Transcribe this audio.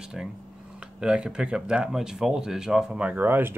That I could pick up that much voltage off of my garage